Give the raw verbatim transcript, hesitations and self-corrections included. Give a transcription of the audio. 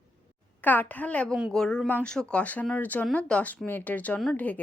কাঁঠাল এবং গরুর মাংস কষানোর জন্য দশ মিনিটের জন্য ঢেকে।